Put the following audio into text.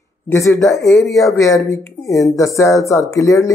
This is the area where the cells are clearly